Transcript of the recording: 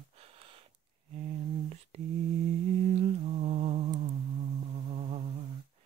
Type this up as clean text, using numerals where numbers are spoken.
And still are.